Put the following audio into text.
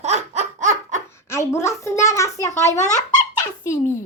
Ay burası neresi? Hayvanat bahçesi mi?